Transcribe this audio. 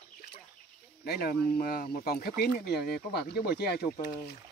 Đây là một vòng khép kín, bây giờ có vào cái chỗ bờ tre chụp.